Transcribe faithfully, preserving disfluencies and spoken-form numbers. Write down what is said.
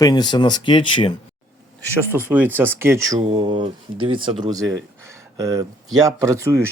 Зупинюся на скетчі. Що стосується скетчу, дивіться, друзі, е, я працюю.